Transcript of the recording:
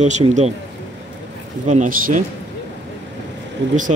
8 do 12. Bogusa.